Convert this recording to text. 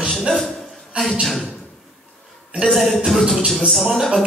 ማሸነፍ አይቻልም። እንደዚህ አይነት ትምህርቶችን ብንሰማና።